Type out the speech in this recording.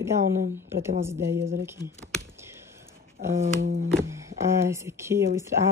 Legal, né? Pra ter umas ideias, olha aqui. Ah, esse aqui é o... Ah,